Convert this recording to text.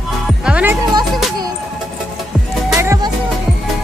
ବାବା ନା, ଏଥିରେ ବସିବୁ କି? ଏଥିରେ ବସିବୁ କି?